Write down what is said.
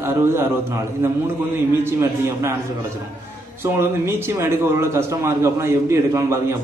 60, 64 இந்த மூணுக்கு வந்து மீச்சியம் எடுத்தீங்க அப்படின்னா ஆன்சர் கிடச்சிரும். ஸோ உங்களுக்கு வந்து மீச்சியம் எடுக்க ஒரு கஷ்டமாக இருக்குது அப்படின்னா எப்படி எடுக்கலாம்னு பார்த்தீங்க.